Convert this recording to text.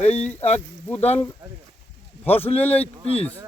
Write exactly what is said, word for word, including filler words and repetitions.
এই এক প্রধান ফসল হলো এই পিস।